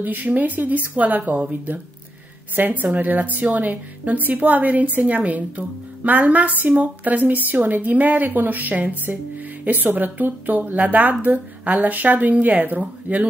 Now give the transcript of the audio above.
12 mesi di scuola Covid. Senza una relazione non si può avere insegnamento, ma al massimo trasmissione di mere conoscenze e soprattutto la DAD ha lasciato indietro gli alunni.